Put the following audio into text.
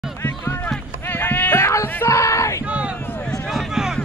Hey, outside!